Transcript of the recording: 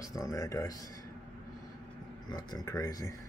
On there, guys. Nothing crazy.